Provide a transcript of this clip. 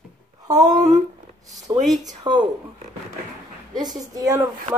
Home sweet home. This is the end of my.